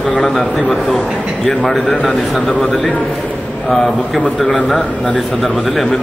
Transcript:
ಅರ್ಥ ಇವತ್ತು ಏನು ಮಾಡಿದರೆ ನಾನು ಈ ಸಂದರ್ಭದಲ್ಲಿ ಮುಖ್ಯಮಂತ್ರಿಗಳನ್ನು ನಾನು ಈ ಸಂದರ್ಭದಲ್ಲಿ.